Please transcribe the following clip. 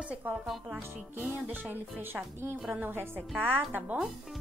Você colocar um plastiquinho, deixar ele fechadinho pra não ressecar, tá bom?